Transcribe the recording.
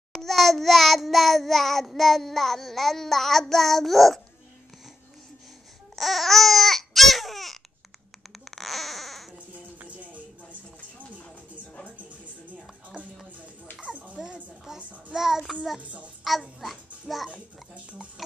But at the end of the day, what is going to tell me whether these are working is the mirror. All I know is that it works. All I know is that I saw results. The results are in. Professional.